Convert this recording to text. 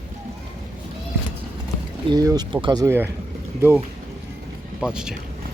I już pokazuję dół. Patrzcie.